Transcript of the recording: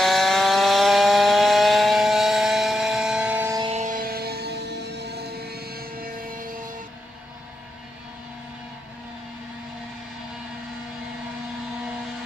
(no speech)